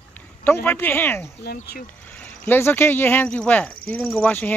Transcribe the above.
Don't wipe your hand. Let him chew. It's okay, your hands be wet. You can go wash your hands.